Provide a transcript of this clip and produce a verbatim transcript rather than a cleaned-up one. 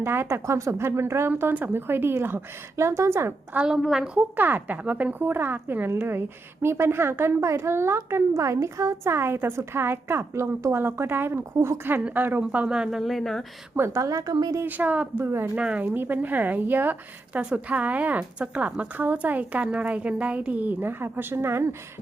ได้แต่ความสัมพันธ์มันเริ่มต้นจากไม่ค่อยดีหรอก เริ่มต้นจากอารมณ์ประมาณคู่กัดอะมาเป็นคู่รักอย่างนั้นเลย มีปัญหากันบ่อยทะเลาะกันบ่อยไม่เข้าใจ แต่สุดท้ายกลับลงตัวเราก็ได้เป็นคู่กันอารมณ์ประมาณนั้นเลยนะ เหมือนตอนแรกก็ไม่ได้ชอบเบื่อหน่ายมีปัญหาเยอะ แต่สุดท้ายอ่ะจะกลับมาเข้าใจกันอะไรกันได้ดีนะคะ เพราะฉะนั้น